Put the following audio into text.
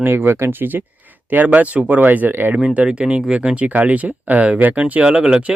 એક વેકન્સી છે. ત્યારબાદ સુપરવાઇઝર એડમિન તરીકેની એક વેકન્સી ખાલી છે. વેકન્સી અલગ અલગ છે.